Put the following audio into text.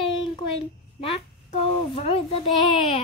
Penguin, knock over the bear.